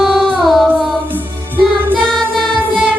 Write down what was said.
Нам дана.